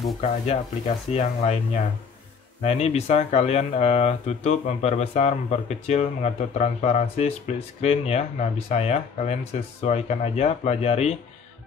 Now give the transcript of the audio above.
Buka aja aplikasi yang lainnya. Nah, ini bisa kalian tutup, memperbesar, memperkecil, mengatur transparansi, split screen ya. Nah, bisa ya, kalian sesuaikan aja, pelajari.